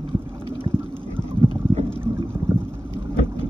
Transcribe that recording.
(no speech)